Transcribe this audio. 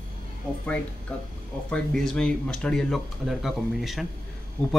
Off white base में mustard yellow colour का combination, ऊपर।